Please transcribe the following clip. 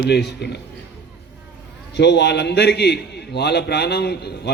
వదిలేసుకున్నారు. So వాళ్ళందరికీ వాళ్ళ ప్రాణం.